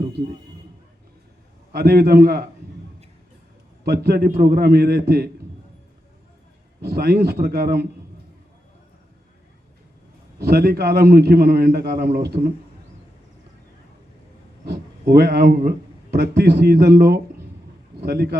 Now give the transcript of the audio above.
జరుగుతుంది. అదేవిధంగా పచ్చడి ప్రోగ్రాం ఏదైతే సైన్స్ ప్రకారం చలికాలం నుంచి మనం ఎండాకాలంలో వస్తున్నాం. ప్రతి సీజన్లో చలికాలం.